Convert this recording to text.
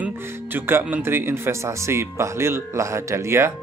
Juga Menteri Investasi Bahlil Lahadalia.